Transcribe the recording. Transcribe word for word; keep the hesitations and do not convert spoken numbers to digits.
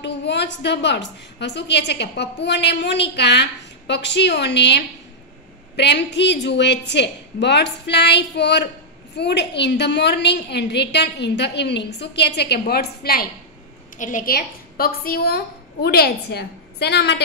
To watch the birds. શું કહે છે કે પપ્પુ અને મોનિકા પક્ષીઓને પ્રેમથી જુએ છે. Birds fly for food in the morning and return in the evening. શું કહે છે કે બર્ડ્સ ફ્લાય એટલે કે પક્ષીઓ ઉડે છે. શેના માટે?